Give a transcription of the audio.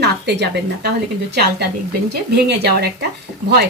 নাড়তে যাবেন না, তাহলে কিন্তু চালটা দেখবেন যে ভেঙে যাওয়ার একটা ভয়।